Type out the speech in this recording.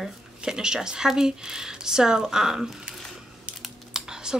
Kitnish dress heavy. So